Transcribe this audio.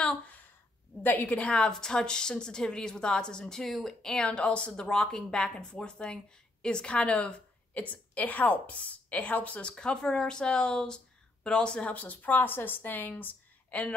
That you can have touch sensitivities with autism too, and also the rocking back and forth thing is kind of, it helps. It helps us comfort ourselves, but also helps us process things, and it